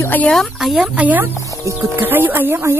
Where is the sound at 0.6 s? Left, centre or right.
Centre.